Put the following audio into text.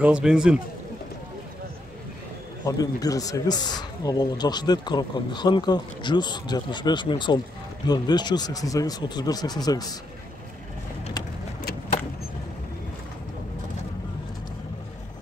Газ, бензин. Объем 1.8, абалы жакшы дейт, коробка механика, 175 миң сом, 0588 31 88.